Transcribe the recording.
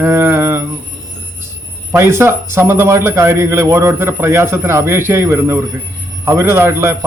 പൈസ സംബന്ധമായിട്ടുള്ള കാര്യങ്ങൾ ഓരോരുത്തരുടെ പ്രയാസത്തിന് അപേക്ഷയായി വരുന്നവർക്ക് അവരുടേതായിട്ടുള്ള